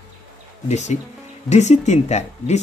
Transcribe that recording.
DC, DC 3 তার,